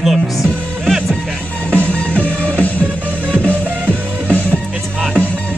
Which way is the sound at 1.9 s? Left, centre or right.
Left.